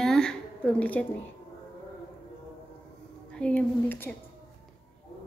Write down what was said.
Belum dicat nih. Kayunya belum dicat.